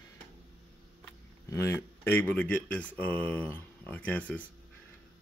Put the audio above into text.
I'm able to get this, I guess it's